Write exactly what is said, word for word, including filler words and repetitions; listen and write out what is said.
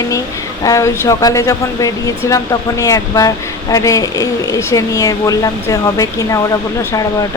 ওই সকালে যখন বেরিয়েছিলাম তখনই একবার আরে এসে নিয়ে বললাম যে হবে কি না, ওরা বললো সাড়ে বারোটা।